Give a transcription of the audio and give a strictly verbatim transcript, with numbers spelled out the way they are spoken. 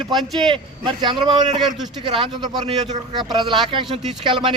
పంచి మరి చంద్రబాబు నాయుడు గారి దృష్టికి రామచంద్రపురం నియోజకవర్గ ప్రజల ఆకాంక్షను తీసుకెళ్ళమని.